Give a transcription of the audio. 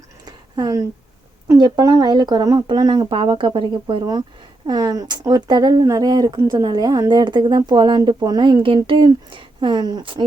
எப்போல்லாம் வயலுக்கு வரோமோ அப்போல்லாம் நாங்கள் பாவக்காய் பறிக்க போயிடுவோம். ஒரு திடல்ல நிறையா இருக்குதுன்னு சொன்னேன் இல்லையா, அந்த இடத்துக்கு தான் போகலான்ட்டு போனோம். இங்கேன்ட்டு.